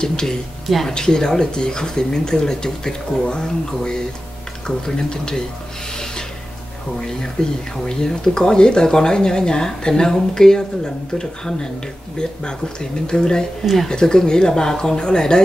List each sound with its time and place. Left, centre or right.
0.0 s speech: centre
0.7 s speech: centre
0.9 s speech: centre
7.4 s speech: centre